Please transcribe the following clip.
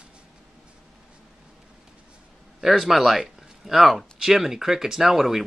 There's my light. Oh, Jiminy crickets. Now what do we...